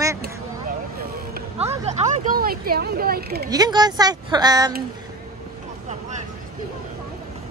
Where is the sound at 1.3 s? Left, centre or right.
Centre.